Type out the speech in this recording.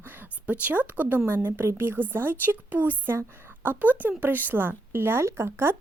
Спочатку до мене прибіг зайчик Пуся, а потім прийшла лялька.